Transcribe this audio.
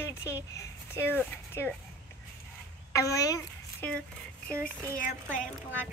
I want to see a plane block.